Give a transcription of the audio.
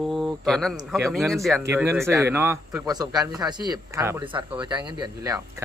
ตอนนั้นเขาก็มีเงินเดือน เก็บเงินซื้อเนาะ ฝึกประสบการณ์วิชาชีพทางบริษัทเขาก็จ่ายเงินเดือนอยู่แล้ว